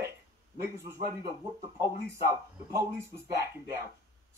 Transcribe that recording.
Niggas was ready to whoop the police out. The police was backing down.